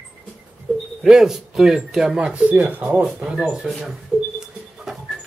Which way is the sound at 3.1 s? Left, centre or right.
Centre.